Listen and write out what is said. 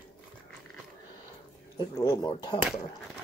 It's a little more tougher.